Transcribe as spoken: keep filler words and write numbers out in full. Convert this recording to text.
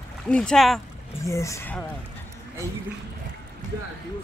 Need towel? Yes. All right. And you, you gotta do it.